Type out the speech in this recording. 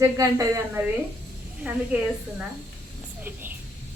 గంటది అన్నది, అందుకే వేస్తున్నా.